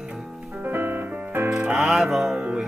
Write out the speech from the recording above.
I've always.